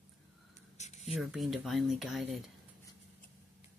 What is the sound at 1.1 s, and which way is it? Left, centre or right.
Speech, centre.